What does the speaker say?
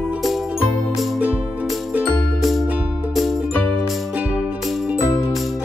(no speech)